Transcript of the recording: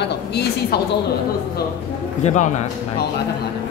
那种 EC 潮州的乐事车，你先帮我拿。好，我拿下，拿下。